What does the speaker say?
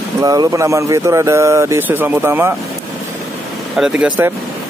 Lalu penambahan fitur ada di switch lampu utama, ada 3 step.